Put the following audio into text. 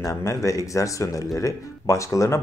Dinlenme ve egzersiz önerileri başkalarına.